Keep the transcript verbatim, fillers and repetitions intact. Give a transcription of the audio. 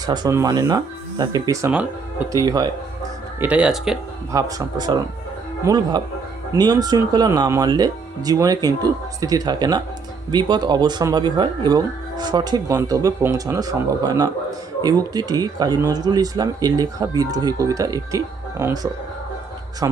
শাসন মানে না, তাকে বেসামাল হতেই হয়। এটাই আজকের ভাব সম্প্রসারণ। মূল ভাব, নিয়ম শৃঙ্খলা না মানলে জীবনে কিন্তু স্থিতি থাকে না, বিপদ অবশ্যম্ভাবী হয় এবং সঠিক গন্তব্যে পৌঁছানো সম্ভব হয় না। এই উক্তিটি কাজী নজরুল ইসলাম এর লেখা বিদ্রোহী কবিতার একটি অংশ।